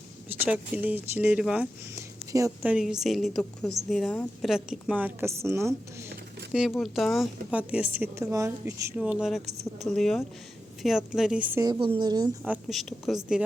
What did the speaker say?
Bıçak bileyicileri var. Fiyatları 159 lira. Pratik markasının. Ve burada papatya seti var. Üçlü olarak satılıyor. Fiyatları ise bunların 69 lira.